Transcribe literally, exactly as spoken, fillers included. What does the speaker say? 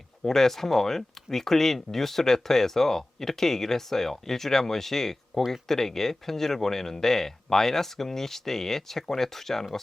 올해 삼월 weekly newsletter에서 이렇게 얘기를 했어요. 일주일에 한 번씩 고객들에게 편지를 보내는데 마이너스 금리 시대에 채권에 투자하는 것은